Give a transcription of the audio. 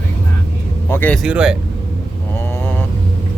อ๋อแกซื้อด้วย อ๋อ